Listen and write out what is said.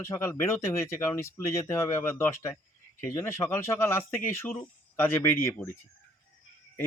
সকাল বেরোতে হয়েছে, কারণ স্কুলে যেতে হবে আবার 10টায়। সেই জন্য সকাল সকাল আজ থেকেই শুরু, কাজে বেরিয়ে পড়েছি।